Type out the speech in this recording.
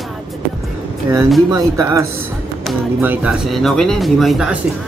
Ayan, hindi maitaas. Ayan, hindi maitaas. Ayan, okay na, hindi maitaas eh.